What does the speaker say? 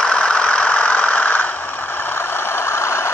(no speech)